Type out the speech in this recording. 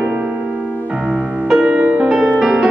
(no speech)